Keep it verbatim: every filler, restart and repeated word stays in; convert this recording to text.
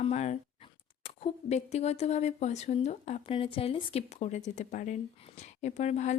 আমার খুব ব্যক্তিগতভাবে পছন্দ, আপনারা চাইলে স্কিপ করে যেতে পারেন। এরপর ভালো।